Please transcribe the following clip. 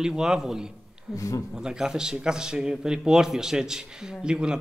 Λίγο άβολη. Όταν κάθεσαι περίπου όρθιος έτσι. Λίγο να